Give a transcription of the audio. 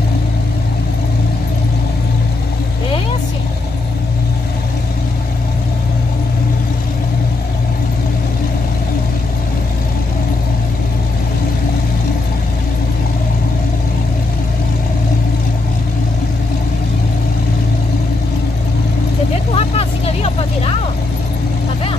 Bem assim. Você vê que o rapazinho ali, ó, pra virar, ó. Tá vendo?